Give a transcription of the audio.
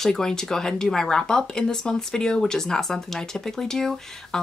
Actually going to go ahead and do my wrap up in this month's video, which is not something I typically do.